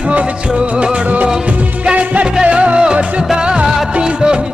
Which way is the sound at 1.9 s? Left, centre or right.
Right.